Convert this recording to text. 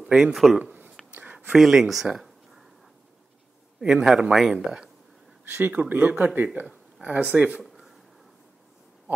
Painful feelings in her mind, she could look at it as if.